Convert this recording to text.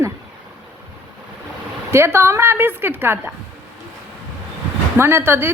તે તો હમણાં બિસ્કિટ ખાધા. મને તો.